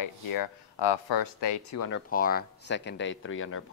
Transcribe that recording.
Here. First day, 2 under par. Second day, 3 under par.